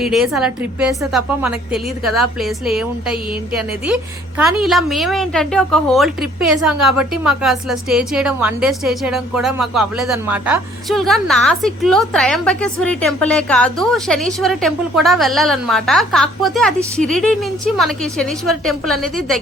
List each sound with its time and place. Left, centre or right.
0.0 s a woman's voice: centre
3.8 s a woman's voice: centre